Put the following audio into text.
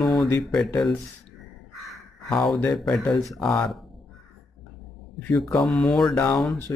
Know the petals, how the petals are. If you come more down, so